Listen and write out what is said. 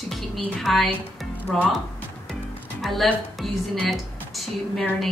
To keep me high raw. I love using it to marinate.